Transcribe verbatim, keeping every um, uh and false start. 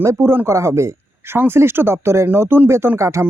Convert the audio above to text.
পূরণ করা হবে। সংশ্লিষ্ট দপ্তরের নতুন বেতন কাঠামো।